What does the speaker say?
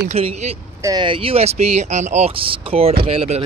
Including USB and aux cord availability.